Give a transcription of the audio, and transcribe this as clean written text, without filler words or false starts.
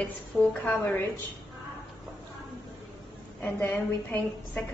It's full coverage. And then we paint second.